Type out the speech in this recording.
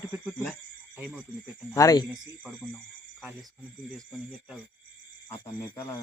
Time అవుతుంది, పెట్టండి. అరే. తినేసి పడుకుందాం. కాలు వేసుకొని తినేసుకొని ఎట్టాగు. అతన్ని.